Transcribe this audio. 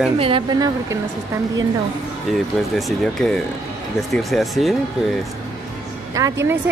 Me da pena porque nos están viendo. Y pues decidió que vestirse así, pues... Ah, tiene ese.